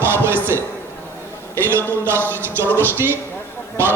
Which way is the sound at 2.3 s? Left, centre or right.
Right.